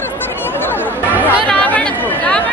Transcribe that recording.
तो रावण।